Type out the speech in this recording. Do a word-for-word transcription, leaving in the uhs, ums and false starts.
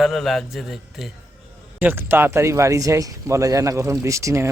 ভালো লাগছে দেখতে। তাড়াতাড়ি বাড়ি যাই, বলা যায় না কখন বৃষ্টি নেমে।